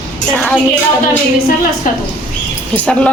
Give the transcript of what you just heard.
त्या दिवशी केला होता मी, विसरलास का तू? विसरलो.